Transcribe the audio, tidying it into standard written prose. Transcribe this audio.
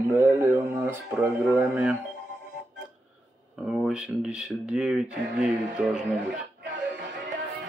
Далее у нас в программе 89,9 должно быть.